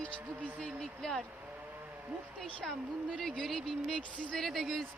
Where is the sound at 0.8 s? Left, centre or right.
Centre.